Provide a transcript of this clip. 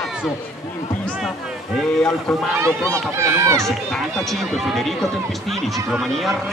In pista e al comando con la tabella numero 75 Federico Tempestini, Ciclomania.